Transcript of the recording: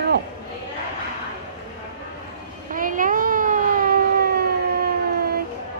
ไปเลย